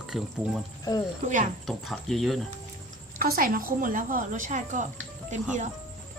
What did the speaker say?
เครื่องปรุงมัน เออ ทุกอย่าง ต้องผักเยอะๆนะ เขาใส่มาครบหมดแล้วพ่อรสชาติก็เต็มที่แล้ว